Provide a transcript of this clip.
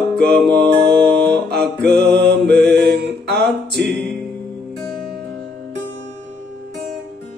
Agama ageming aji.